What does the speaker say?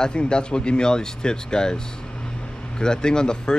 I think that's what gave me all these tips, guys. Because I think on the first